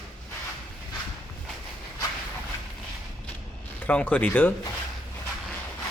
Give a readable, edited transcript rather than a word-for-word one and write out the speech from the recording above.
트렁크 lid.